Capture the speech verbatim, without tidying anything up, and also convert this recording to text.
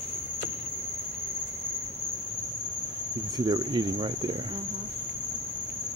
You can see they were eating right there. Mm-hmm.